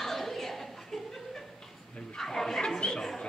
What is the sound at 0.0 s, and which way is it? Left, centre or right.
Chuckle, centre.